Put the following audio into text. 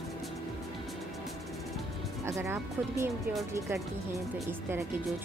अगर आप खुद भी एम्ब्रॉयडरी करती हैं तो इस तरह के जो